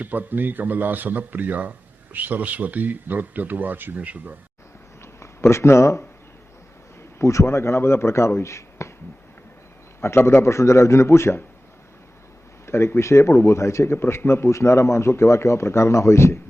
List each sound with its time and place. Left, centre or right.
0.0 s speech: right
5.2 s speech: left
7.2 s a man's voice: left
10.2 s a man's voice: left
12.6 s a man's voice: left
13.9 s a man's voice: left